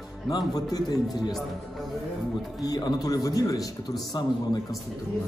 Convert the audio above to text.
Нам вот это интересно. Вот. И Анатолий Владимирович, который самый главный конструктор у нас.